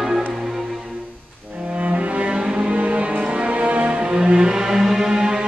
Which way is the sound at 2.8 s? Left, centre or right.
Right.